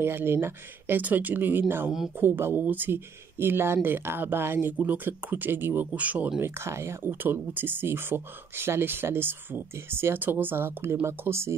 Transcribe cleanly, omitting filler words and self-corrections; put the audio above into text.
Lena ethwetshuliwe inawo umkhuba wokuthi ilande abanye kulokhu ekuqhutshekiwe kushonwe ekhaya, uthole ukuthi isifo hlale hlale sivuke. Siyathokoza kakhulu emakhosini.